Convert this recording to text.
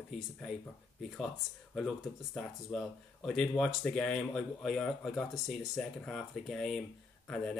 A piece of paper because I looked up the stats as well. I did watch the game. I got to see the second half of the game, and then.